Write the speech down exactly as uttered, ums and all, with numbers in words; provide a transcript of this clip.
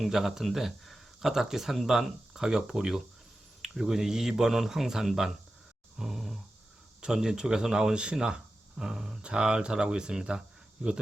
종자 같은데 까딱지 산반 가격 보류. 그리고 이제 이 번은 황산반, 어, 전진 쪽에서 나온 신화, 어, 잘 자라고 있습니다. 이것도.